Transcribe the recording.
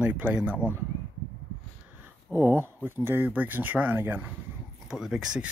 No play in that one. Or we can go Briggs and Stratton again. Put the big 6.